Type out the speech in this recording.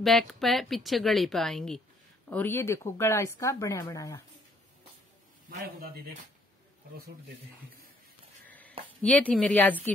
Back पे पीछे गले पे आएंगी। और ये देखो गला इसका बण्या बनाया। ये थी मेरी आज की।